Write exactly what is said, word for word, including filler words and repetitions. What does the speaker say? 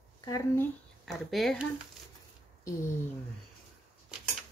Carne, arveja y